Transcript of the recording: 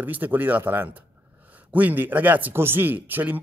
Interviste quelli dell'Atalanta. Quindi, ragazzi, così c'è.